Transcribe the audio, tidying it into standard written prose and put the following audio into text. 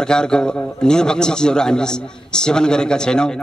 प्रकारको निर्भक्षी चिजहरू हामीले सेवन गरेका छैनौँ।